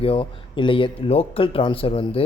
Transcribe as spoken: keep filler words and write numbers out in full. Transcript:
இல்லை local transfer வந்து.